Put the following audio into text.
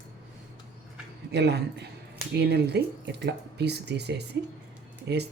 ఇలా ఈనెలది ఇట్లా పీసు తీసేసి.